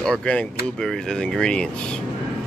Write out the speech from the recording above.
Organic blueberries as ingredients.